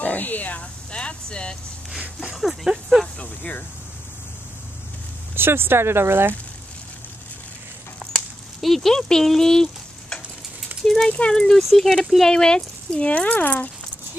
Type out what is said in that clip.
There. Oh yeah, that's it. It's nice and soft over here. Should have started over there. You think, Bailey? You like having Lucy here to play with? Yeah.